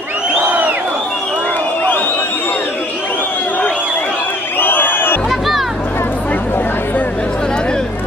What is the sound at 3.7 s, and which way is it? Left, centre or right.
Crowd, centre.